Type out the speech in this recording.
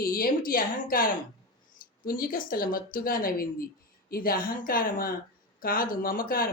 ఏమిటి అహంకారం? పుంజికస్థల మత్తుగా నవ్వింది. ఇది అహంకారమా? కాదు, మమకారం.